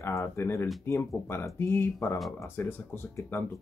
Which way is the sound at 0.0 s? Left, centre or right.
Left.